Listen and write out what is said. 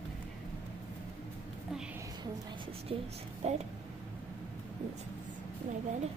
This is my sister's bed. This is my bed.